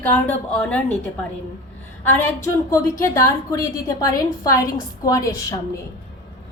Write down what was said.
Guard of honour নিতে পারেন, আর একজন কবিকে দাঁড় করিয়ে দিতে পারেন ফায়ারিং স্কোয়াডের সামনে।